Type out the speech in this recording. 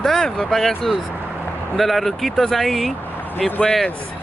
Va a pagar sus dolaruquitos ahí. Y pues.